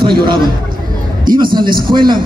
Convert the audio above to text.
Lloraba. Ibas a la escuela.